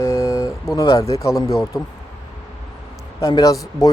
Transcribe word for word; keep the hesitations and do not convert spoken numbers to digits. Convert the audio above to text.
Bunu verdi. Kalın bir hortum. Ben biraz boy